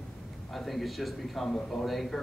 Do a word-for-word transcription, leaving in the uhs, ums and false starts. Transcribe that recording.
I think it's just become a boat anchor.